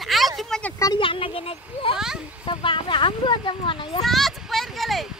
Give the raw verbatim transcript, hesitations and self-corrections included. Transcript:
आँखि में जे करिया लगेने छियै तऽ बाप रे, हमरो जे मन होइया। साँझ पड़ि गेलै।